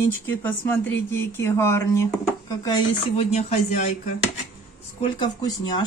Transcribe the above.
Посмотрите, які гарні. Какая я сегодня хозяйка. Сколько вкусняшек.